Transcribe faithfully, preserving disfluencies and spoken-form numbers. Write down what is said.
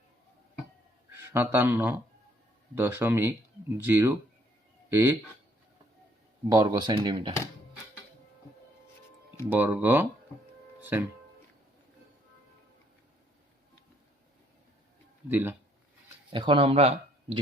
সাতান্ন দশমিক zero eight বর্গ সেন্টিমিটার, বর্গ সেমি দিলাম। এখন আমরা।